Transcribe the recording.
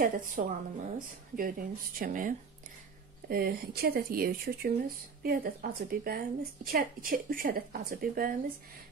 2 ədəd soğanımız, gördüyünüz kimi, 2 ədəd yer kökümüz, 1 ədəd acı biberimiz, 3 ədəd acı biberimiz.